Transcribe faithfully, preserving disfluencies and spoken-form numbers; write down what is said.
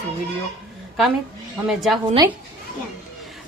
Video. કામિત, અમે જાહું નહીં.